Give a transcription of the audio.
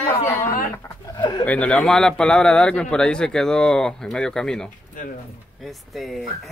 Bueno, le vamos a dar la palabra a Darwin, por ahí se quedó en medio camino.